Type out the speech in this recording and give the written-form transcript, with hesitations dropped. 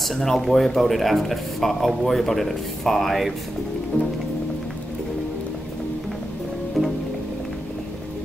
And then I'll worry about it after. I'll worry about it at 5.